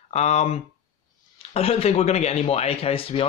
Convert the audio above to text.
I don't think we're going to get any more AKs, to be